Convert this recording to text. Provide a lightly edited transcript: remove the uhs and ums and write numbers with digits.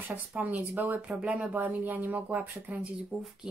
Muszę wspomnieć, były problemy, bo Emilia nie mogła przekręcić główki.